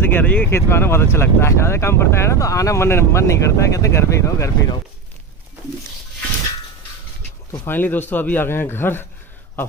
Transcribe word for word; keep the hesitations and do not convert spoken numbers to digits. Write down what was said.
कह रही है कि खेत में आना बहुत अच्छा लगता है, ज़्यादा काम पड़ता है ना तो आना मन मन नहीं करता है, कहते हैं घर पे ही रहो घर पे ही रहो। तो फाइनली दोस्तों अभी आ गए हैं घर। अब।